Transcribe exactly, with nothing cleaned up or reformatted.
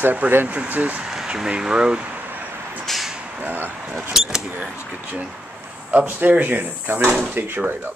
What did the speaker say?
Separate entrances. That's your main road. Uh, that's right here. Let's get you in. Upstairs unit. Come in, takes you right up.